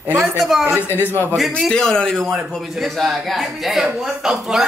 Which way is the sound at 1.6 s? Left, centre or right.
Centre.